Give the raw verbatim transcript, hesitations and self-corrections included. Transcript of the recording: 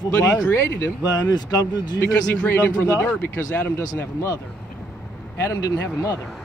But he created him. When it's come to Jesus, because he created him from the dirt, because Adam doesn't have a mother. Adam didn't have a mother.